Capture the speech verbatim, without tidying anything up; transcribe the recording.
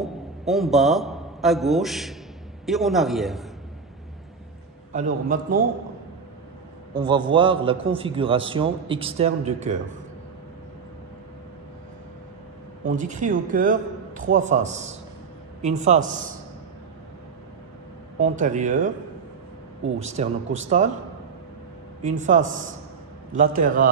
En bas, à gauche et en arrière. Alors maintenant, on va voir la configuration externe du cœur. On décrit au cœur trois faces. Une face antérieure ou sternocostale, une face latérale.